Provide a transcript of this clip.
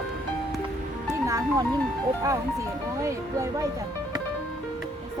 ยิ่งหนาร้อนยิ่งอบอ้าวจังซี่โอ้ยเปื่อยไวจ้ะ ใส